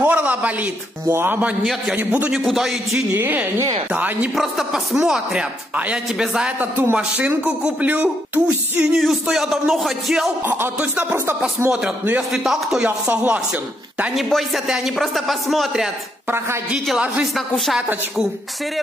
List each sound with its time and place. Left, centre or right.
0.0 s a man's voice: right
1.6 s speech: centre
2.0 s speech: right
2.5 s speech: centre
3.2 s a man's voice: right
4.4 s speech: centre
6.6 s a man's voice: right
7.0 s speech: right
8.9 s speech: centre
10.8 s speech: right
12.2 s speech: centre
14.1 s speech: centre